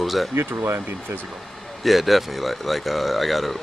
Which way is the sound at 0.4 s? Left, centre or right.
Right.